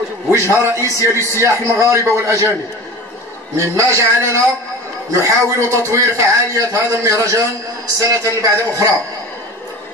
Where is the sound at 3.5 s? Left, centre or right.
Right.